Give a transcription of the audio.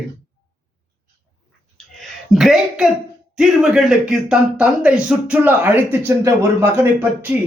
கிரேக்க தீர்வுகளுக்கு தன் தந்தை சுற்றுலா அழைத்துச் சென்ற ஒரு மகனை பற்றி.